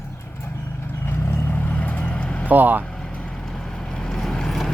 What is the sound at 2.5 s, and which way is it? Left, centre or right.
Speech, right.